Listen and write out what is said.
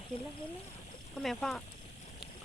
เห็นแล้วเห็นแล้วพ่อแม่พ่อ